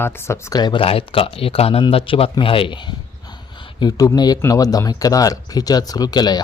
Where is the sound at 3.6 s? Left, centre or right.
Left.